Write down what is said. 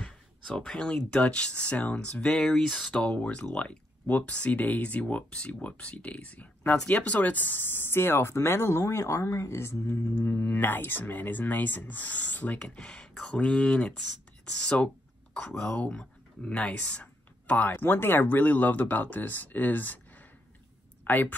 So apparently Dutch sounds very Star Wars-like. Whoopsie daisy, whoopsie, whoopsie daisy. Now to the episode itself, the Mandalorian armor is nice, man. It's nice and slick and clean. It's so chrome. Nice. 5. One thing I really loved about this is I